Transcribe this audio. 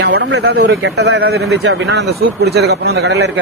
என் உடம்புல ஏதாவது ஒரு கெட்டதா ஏதாவது இருந்துச்சு அப்படின்னா அந்த சூப் குடிச்சதுக்கு அப்புறம் அந்த கடையில இருக்க.